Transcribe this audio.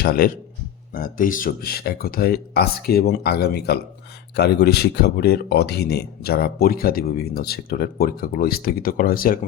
সালের 23-24, এক কথায় আজকে এবং আগামীকাল কারিগরি শিক্ষা বোর্ডের অধীনে যারা পরীক্ষা দেবে বিভিন্ন সেক্টরের পরীক্ষাগুলো স্থগিত করা হয়েছে। এরকম।